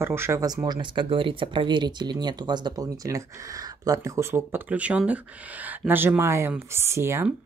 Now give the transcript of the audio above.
Хорошая возможность, как говорится, проверить или нет у вас дополнительных платных услуг подключенных. Нажимаем «Все».